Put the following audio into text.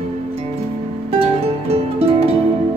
(no speech)